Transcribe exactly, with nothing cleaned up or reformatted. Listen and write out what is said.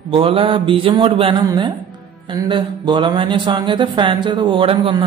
బోలా బీజం ఒకటి బాగానే ఉంది. అండ్ బోలా మాన్యా సాంగ్ అయితే ఫ్యాన్స్ అయితే ఊగడానికి ఉంది.